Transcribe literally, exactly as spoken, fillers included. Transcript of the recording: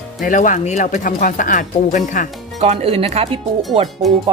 ในระหว่างนี้เราไปทำความสะอาดปูกันค่ะ ก่อนอื่นนะคะ พี่ปูอวดปูก่อน